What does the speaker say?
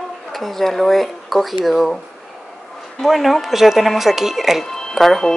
Que ya lo he cogido. Bueno, pues ya tenemos aquí el card.